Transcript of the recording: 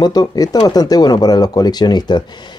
Moto. Está bastante bueno para los coleccionistas.